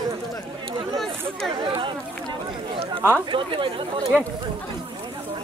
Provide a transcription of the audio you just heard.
के?